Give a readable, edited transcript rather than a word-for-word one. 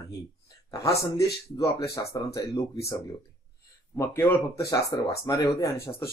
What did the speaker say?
नाही. तर हा संदेश जो आपल्या शास्त्रांचा आहे, लोक विसरले होते. मग केवळ फक्त शास्त्र वाचणारे होते आणि शास्त्र.